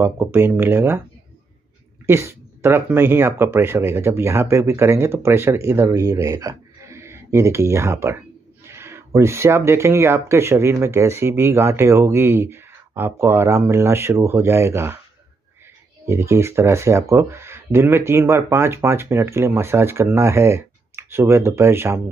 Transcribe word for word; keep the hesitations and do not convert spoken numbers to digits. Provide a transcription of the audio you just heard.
आपको पेन मिलेगा। इस तरफ में ही आपका प्रेशर रहेगा। जब यहाँ पे भी करेंगे तो प्रेशर इधर ही रहेगा। ये देखिए यहाँ पर, और इससे आप देखेंगे आपके शरीर में कैसी भी गांठें होगी आपको आराम मिलना शुरू हो जाएगा। ये देखिए इस तरह से आपको दिन में तीन बार पाँच पाँच मिनट के लिए मसाज करना है, सुबह दोपहर शाम।